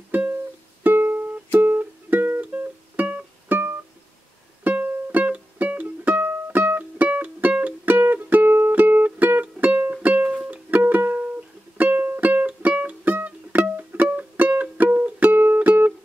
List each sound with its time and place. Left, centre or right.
0.1 s music: right
4.6 s music: right
10.8 s music: right